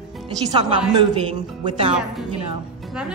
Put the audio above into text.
And she's talking about moving without, you know.